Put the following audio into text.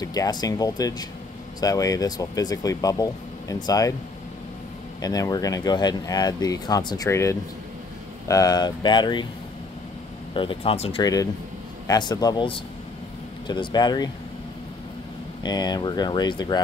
To gassing voltage, so that way this will physically bubble inside. And then we're going to go ahead and add the concentrated battery, or the concentrated acid levels to this battery, and we're going to raise the graph.